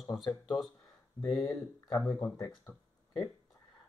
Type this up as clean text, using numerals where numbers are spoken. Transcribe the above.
Conceptos del cambio de contexto. ¿Okay?